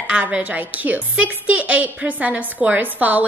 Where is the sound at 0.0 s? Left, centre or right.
Centre.